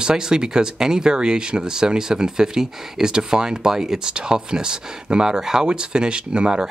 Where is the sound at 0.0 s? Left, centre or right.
Centre.